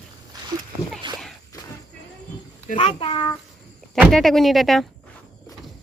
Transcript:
Tata Kunhi, Tata.